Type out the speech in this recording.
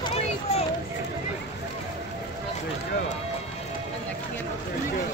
There you go. There you go.